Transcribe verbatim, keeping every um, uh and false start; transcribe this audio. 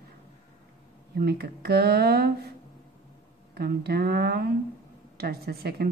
You make a curve, come down, touch the second.